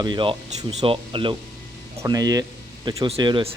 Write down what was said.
ပြီးတော့ ချူဆော့အလုပ် 7 ရက်၊ တချို့စက်ရုံတွေ